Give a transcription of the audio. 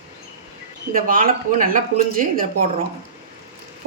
இந்த வாழைப்பூ நல்லா புழிஞ்சு இதில் போடுறோம்.